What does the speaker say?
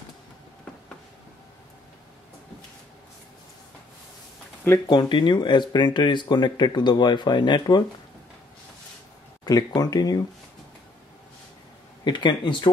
Click continue as printer is connected to the Wi-Fi network. Click continue. It can install.